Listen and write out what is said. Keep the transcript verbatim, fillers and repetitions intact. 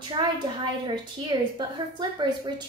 Tried to hide her tears, but her flippers were too